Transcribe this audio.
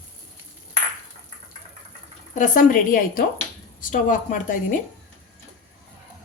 Rasam ready ಆಯಿತು. Stove off ಮಾಡ್ತಾಯಿದ್ದೀನಿ.